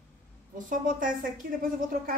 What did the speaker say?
Vou só botar essa aqui, depois eu vou trocar.